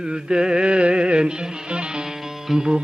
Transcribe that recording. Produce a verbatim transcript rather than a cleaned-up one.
Gülden bu.